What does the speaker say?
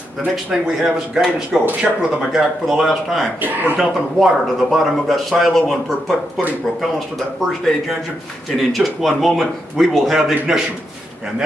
The next thing we have is guidance go. Check with the MGAC for the last time. We're dumping water to the bottom of that silo and putting propellants to that first stage engine, and in just one moment, we will have ignition. And